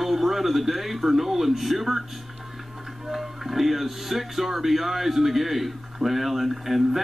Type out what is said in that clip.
Home run of the day for Nolan Schubert. He has 6 RBIs in the game. Well, and